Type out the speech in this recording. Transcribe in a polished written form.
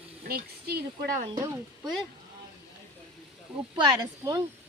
Next இது கூட வந்து உப்பு அரை ஸ்பூன்.